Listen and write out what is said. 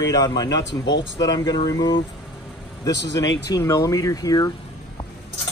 On my nuts and bolts that I'm going to remove. This is an 18 millimeter here.